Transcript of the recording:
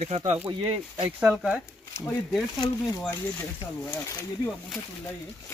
दिखाता हूँ आपको, ये 1 साल का है और ये 1.5 साल में हुआ है, ये 1.5 साल हुआ है आपका। ये भी बाम्बूसा तुल्ला ही है।